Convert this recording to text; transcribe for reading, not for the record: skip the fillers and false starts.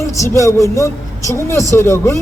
지배하고 있는 죽음의 세력을.